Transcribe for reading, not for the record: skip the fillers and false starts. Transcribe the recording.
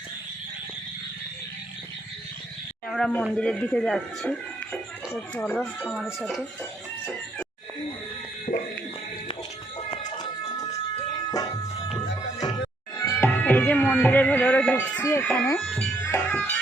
আমরা মন্দিরের দিকে যাচ্ছি, তো চলো আমাদের সাথে। এই যে মন্দিরের ভেতরে ঢুকছি এখানে।